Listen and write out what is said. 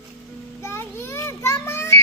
Daddy, come on.